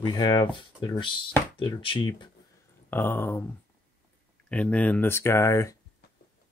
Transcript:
We have that are cheap. And then this guy.